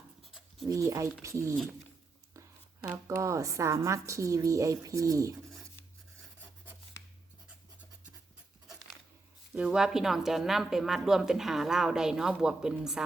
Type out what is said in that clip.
VIP แล้วก็สามัคคี VIP หรือว่าพี่น้องจะนำไปมัดรวมเป็นหาลาวได้เนาะบวกเป็น